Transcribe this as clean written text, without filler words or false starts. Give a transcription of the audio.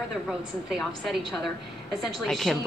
Their votes since they offset each other. Essentially, I can't.